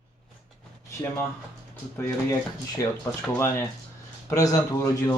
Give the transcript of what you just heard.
Siema, tutaj Ryjek, dzisiaj odpaczkowanie prezentu urodzinowy.